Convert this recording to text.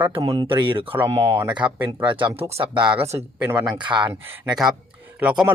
รัฐมนตรีหรือครม.นะครับเป็นประจำทุกสัปดาห์ก็คือเป็นวันอังคารนะครับเราก็มา